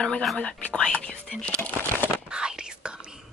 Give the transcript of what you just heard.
Oh my god, oh my god. Be quiet, Houston. Heidi's coming.